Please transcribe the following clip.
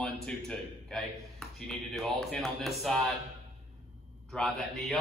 1, 2, 2, okay? So you need to do all 10 on this side. Drive that knee